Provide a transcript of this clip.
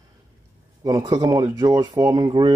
Gonna cook them on the George Foreman grill.